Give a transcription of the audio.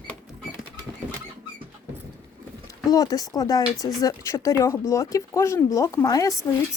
Лоти складаються з чотирьох блоків, кожен блок має свою